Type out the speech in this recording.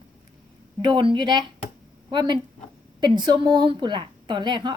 โดนอยู่เด้ ว่ามันเป็นชั่วโมงพุ่นละตอนแรกเขา